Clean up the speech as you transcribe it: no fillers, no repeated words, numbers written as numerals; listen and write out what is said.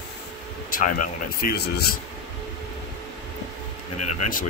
Time element fuses. And then eventually